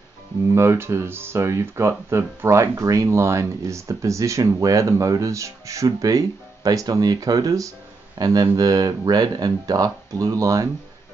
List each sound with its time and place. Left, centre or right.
0.6 s speech: right
8.2 s speech: right